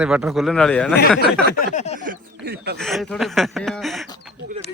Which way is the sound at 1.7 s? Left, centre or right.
Left.